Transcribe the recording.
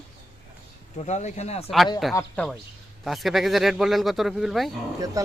Total এখানে আছে ভাই আটটা। আটটা ভাই। তো আজকে প্যাকেজের রেট বললেন কত রফিকুল ভাই?